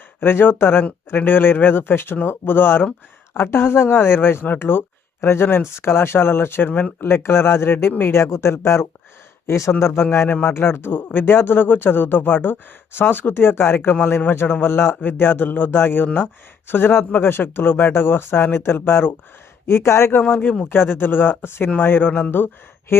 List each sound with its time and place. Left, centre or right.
0.2 s speech: left
9.8 s speech: left
19.6 s speech: left
20.4 s speech: left
20.7 s speech: left
22.9 s speech: left